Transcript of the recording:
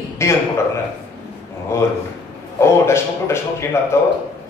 D ಅಂತ ಕೊಟ್ಟಾರ. ಹೋಗ್ರಿ ಬಿಡ್ರಿ. ಅವು text book to text book clean ಆಗ್ತಾವ.